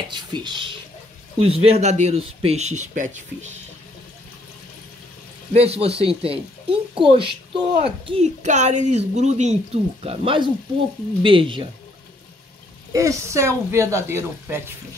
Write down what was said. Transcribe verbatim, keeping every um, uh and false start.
Petfish. Os verdadeiros peixes petfish. Vê se você entende. Encostou aqui, cara, eles grudam em tu, cara. Mais um pouco, beija. Esse é o verdadeiro petfish.